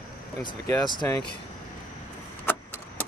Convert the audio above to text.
Into the gas tank.